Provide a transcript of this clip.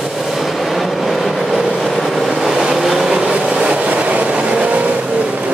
(no speech)